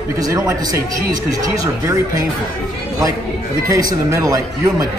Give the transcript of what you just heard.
Because they don't like to say G's, because G's are very painful. Like the case in the middle, like you and my.